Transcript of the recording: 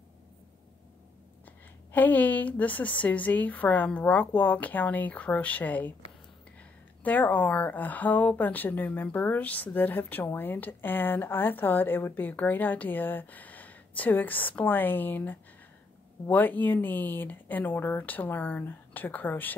Hey, this is Susie from Rockwall County Crochet. There are a whole bunch of new members that have joined, and I thought it would be a great idea to explain what you need in order to learn to crochet.